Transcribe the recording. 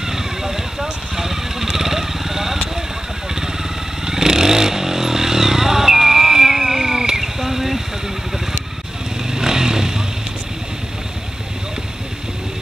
あー、何もったね。